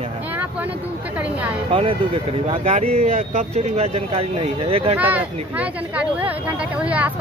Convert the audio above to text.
यहाँ 1:45 के करीब में आए। 1:45 के करीब। गाड़ी कब चोरी हुआ जानकारी नहीं है। 1 घंटा बाद निकले। हाँ, जानकारी हुआ 1 घंटा के वही।